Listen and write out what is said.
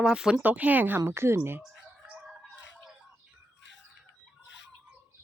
ว่าฝนตกแฮงค่ะเมื่อคืนนี้